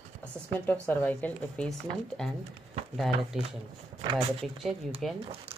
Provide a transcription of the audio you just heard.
Assessment of cervical effacement and dilatation. By the picture you can